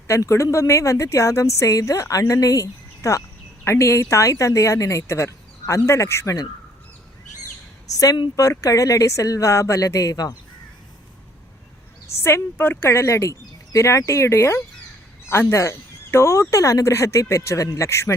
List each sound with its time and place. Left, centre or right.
0.1 s speech: left
7.9 s speech: left
12.0 s speech: left